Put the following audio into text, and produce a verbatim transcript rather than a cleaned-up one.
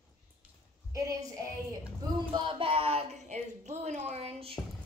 It is a Boombah bag. It is blue and orange.